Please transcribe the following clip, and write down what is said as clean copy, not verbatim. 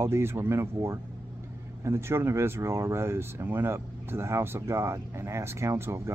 All these were men of war. And the children of Israel arose and went up to the house of God and asked counsel of God.